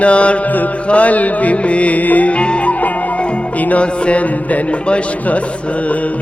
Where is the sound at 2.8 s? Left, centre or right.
Left.